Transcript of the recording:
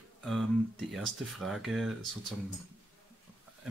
Die erste Frage sozusagen.